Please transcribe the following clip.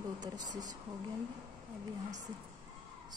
दो तरफ से हो गया ये। अब यहाँ से।